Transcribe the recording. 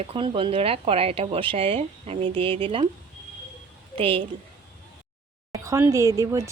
এখন বন্ধুরা, কড়াইটা বসায় আমি দিয়ে দিলাম তেল। এখন দিয়ে দিব।